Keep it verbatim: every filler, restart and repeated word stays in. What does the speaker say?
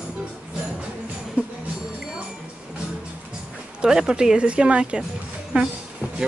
Då är det portugisiska märket. Mm.